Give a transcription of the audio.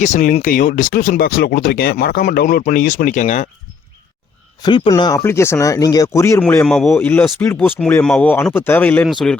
லிங்க்கையும் description பாக்ஸில் கொடுத்துருக்கேன். மறக்காமல் டவுன்லோட் பண்ணி யூஸ் பண்ணிக்கோங்க. ஃபில் பண்ண அப்ளிகேஷனை நீங்கள் கொரியர் மூலியமாவோ இல்லை ஸ்பீட் போஸ்ட் மூலியமாவோ அனுப்ப தேவையில்லைன்னு சொல்லியிருக்காங்க.